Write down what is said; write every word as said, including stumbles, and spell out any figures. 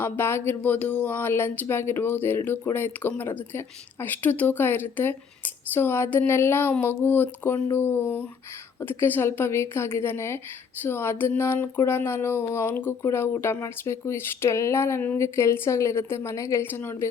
ಆ ಬ್ಯಾಗ್ ಇರ್ಬೋದು, ಆ ಲಂಚ್ ಬ್ಯಾಗ್ ಇರ್ಬೋದು, ಎರಡೂ ಕೂಡ ಎತ್ಕೊಂಬರೋದಕ್ಕೆ ಅಷ್ಟು ತೂಕ ಇರುತ್ತೆ. ಸೊ ಅದನ್ನೆಲ್ಲ ಮಗು ಹೊತ್ಕೊಂಡು ಅದಕ್ಕೆ ಸ್ವಲ್ಪ ವೀಕ್ ಆಗಿದ್ದಾನೆ. ಸೊ ಅದನ್ನು ಕೂಡ ನಾನು ಅವನಿಗೂ ಕೂಡ ಊಟ ಮಾಡಿಸ್ಬೇಕು. ಇಷ್ಟೆಲ್ಲ ನನಗೆ ಕೆಲಸಗಳಿರುತ್ತೆ, ಮನೆ ಕೆಲಸ ನೋಡಬೇಕು.